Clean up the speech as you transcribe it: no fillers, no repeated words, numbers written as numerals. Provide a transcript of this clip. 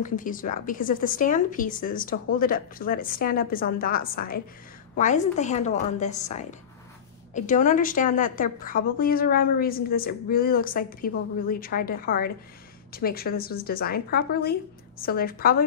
Confused about, because if the stand pieces to hold it up, to let it stand up, is on that side, why isn't the handle on this side? I don't understand that. There probably is a rhyme or reason to this. It really looks like the people really tried hard to make sure this was designed properly. So there's probably